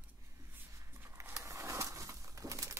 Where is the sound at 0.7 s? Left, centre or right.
Right.